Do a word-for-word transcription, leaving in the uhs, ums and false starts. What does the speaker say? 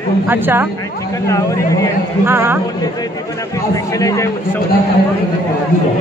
अच्छा. आणि चिकन लाहोरी बिर्याणी. हा हा. बोनलेस आहे, ती पण आपली स्पेशल आहे उत्सव.